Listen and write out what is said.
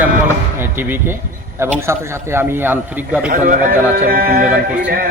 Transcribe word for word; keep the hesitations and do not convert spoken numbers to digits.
Temple টিভিকে এবং সাথে সাথে আমি আন্তরিকভাবে ধন্যবাদ জানাচ্ছি এবং পুণ্যদান করছি।